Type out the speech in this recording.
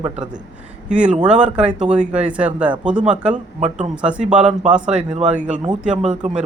நடைபெற்றது. இதில் உழவர்கரை தொகுதிகளை சேர்ந்த பொதுமக்கள் மற்றும் சசிபாலன் பாசறை நிர்வாகிகள் 150க்கும்.